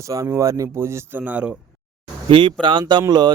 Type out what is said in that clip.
స్వామివారిని పూజిస్తున్నారు. ఈ ప్రాంతంలో.